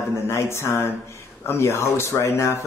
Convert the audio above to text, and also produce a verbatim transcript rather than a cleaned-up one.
In the nighttime. I'm your host right now.